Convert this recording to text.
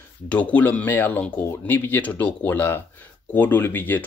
Dookuu loŋ meŋ ye a loŋ ko niŋ i bi jee to dookuwo la, kuwo doolu bi jee to.